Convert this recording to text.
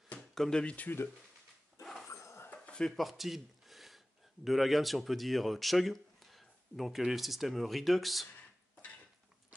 Comme d'habitude, fait partie de la gamme, si on peut dire, Chug. Donc les systèmes Redux.